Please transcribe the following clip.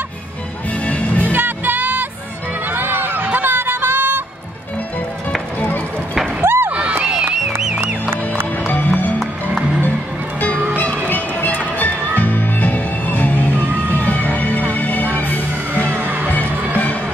You got this! Come on, Emma! Woo!